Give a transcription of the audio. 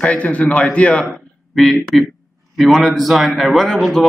Patented idea. We want to design a wearable device.